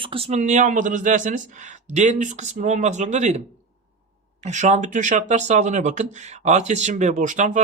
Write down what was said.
Üst kısmını niye almadınız derseniz D'nin üst kısmını olmak zorunda değilim. Şu an bütün şartlar sağlanıyor bakın. A kesişim B boştan.